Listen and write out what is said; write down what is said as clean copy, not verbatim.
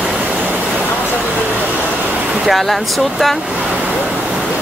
Jalan Sultan.